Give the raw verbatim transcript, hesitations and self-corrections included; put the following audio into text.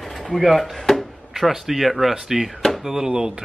We got trusty yet rusty, the little old